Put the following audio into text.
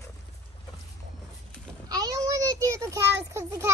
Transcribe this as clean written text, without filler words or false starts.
I don't want to do the cows because the cows.